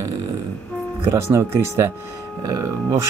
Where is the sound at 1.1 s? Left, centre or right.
Right.